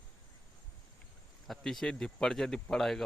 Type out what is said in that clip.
अतिशय धिप्पाडच्या धिप्पाड आहे.